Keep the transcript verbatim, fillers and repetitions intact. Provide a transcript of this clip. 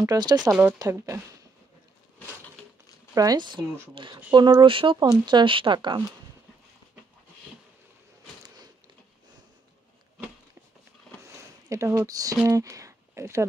কন্ট্রাস্টে সালোয়ার থাকবে। প্রাইস পনেরোশো পঞ্চাশ টাকা। এটা হচ্ছে একটা।